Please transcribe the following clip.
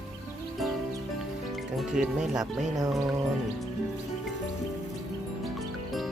กลางคืนไม่หลับไม่นอน